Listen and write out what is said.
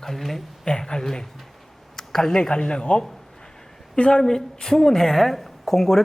갈릴레오. 이 사람이 죽은 해.